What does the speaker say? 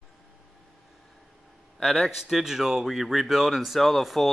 At XDigital, we rebuild and sell the full